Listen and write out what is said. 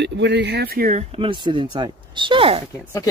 What I have here, I'm going to sit inside. Sure. I can't. Okay.